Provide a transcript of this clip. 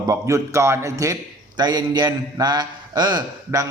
บอกหยุดก่อนไอ้ทิศใจเย็นๆนะ ดัง